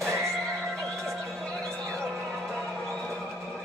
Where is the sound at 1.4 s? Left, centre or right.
Centre.